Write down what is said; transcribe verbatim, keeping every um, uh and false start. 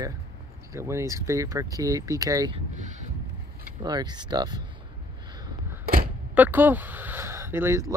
You got Winnie's for K B K, all that stuff. But cool.